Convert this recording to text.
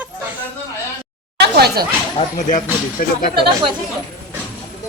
दाखवायचं. आतमध्ये, आतमध्ये सगळं. इकडं दाखवायचं इकडं.